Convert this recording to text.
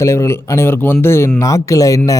தலைவர்கள் அனைவருக்கும் வந்து நாக்கில் என்ன